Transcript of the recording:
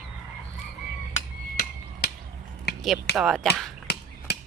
เก็บต่อจ้ะ